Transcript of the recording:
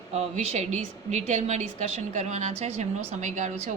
વિશે ડિટેલમાં ડિસ્કશન કરવાના છે, જેમનો સમયગાળો છે.